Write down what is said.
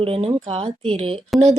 காத்திரு. உனது.